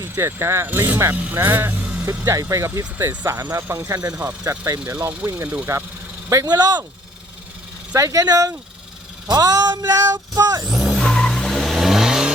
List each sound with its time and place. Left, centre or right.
0.0 s speech: right
1.1 s speech: right
1.8 s music: centre
2.2 s speech: right
3.8 s speech: right
5.0 s speech: right
5.7 s speech: right
6.3 s speech: right
7.9 s speech: right
10.7 s vehicle: centre
10.9 s vehicle: centre